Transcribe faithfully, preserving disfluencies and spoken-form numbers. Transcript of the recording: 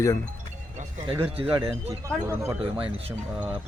काय घरची गाडी आहे आमची, वरून पाठवूया मायणी शं.